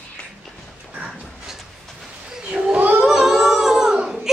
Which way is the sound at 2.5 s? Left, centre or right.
Right.